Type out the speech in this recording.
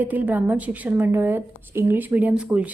येथील ब्राह्मण शिक्षण मंडळ इंग्लिश मीडियम स्कूलची.